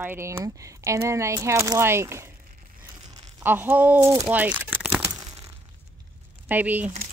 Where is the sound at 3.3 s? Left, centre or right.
Centre.